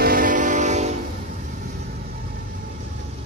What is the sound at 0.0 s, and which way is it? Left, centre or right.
Train, right.